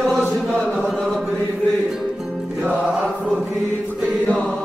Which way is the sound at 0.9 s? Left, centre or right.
Centre.